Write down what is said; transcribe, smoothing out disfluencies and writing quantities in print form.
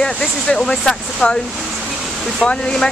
Yeah, this is Little Miss Saxophone. We finally met.